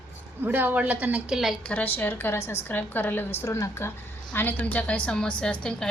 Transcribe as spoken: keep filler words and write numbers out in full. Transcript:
Video आवडला तर नक्की लाईक करा, शेअर करा, सबस्क्राईब करायला विसरू नका. आणि तुमच्या काही समस्या असतील, काही.